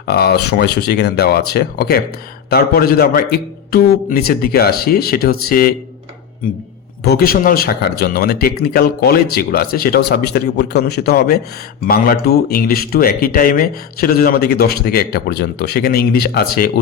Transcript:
সময়সূচি এখানে দেওয়া আছে। ওকে, তারপরে যদি আমরা একটু নিচের দিকে আসি, সেটা হচ্ছে ভোকেশনাল শাখার জন্য, মানে টেকনিক্যাল কলেজ যেগুলো আছে, সেটাও 26 তারিখে পরীক্ষা অনুষ্ঠিত হবে। বাংলা 2, ইংলিশ 2 একই টাইমে, সেটা যদি আমাদেরকে 10টা থেকে 1টা পর্যন্ত, সেখানে ইংলিশ আছে।